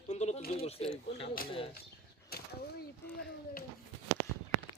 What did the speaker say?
কোন জুম করছে? ওই।